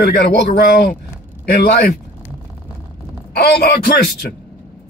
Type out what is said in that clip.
Got to walk around in life. I'm a Christian.